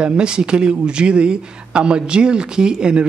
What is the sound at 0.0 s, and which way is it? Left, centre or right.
Speech, centre.